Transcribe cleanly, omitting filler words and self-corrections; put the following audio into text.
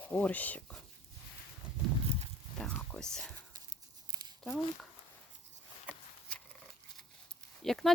Горщик. Так ось. Так. Як